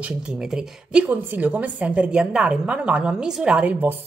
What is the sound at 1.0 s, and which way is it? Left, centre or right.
Speech, right.